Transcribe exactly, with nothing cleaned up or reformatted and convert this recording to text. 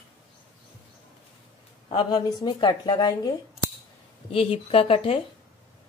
अब हम इसमें कट लगाएंगे। ये हिप का कट है।